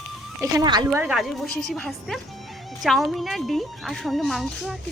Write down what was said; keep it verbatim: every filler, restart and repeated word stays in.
এখানে আলু আর গাজর বসিয়েছি ভাজতে, চাউমিন আর ডিম আর সঙ্গে মাংস আর।